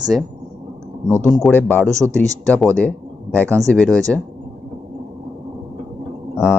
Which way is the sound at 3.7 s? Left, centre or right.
Centre.